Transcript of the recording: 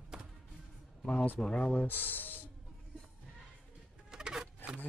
Miles Morales. And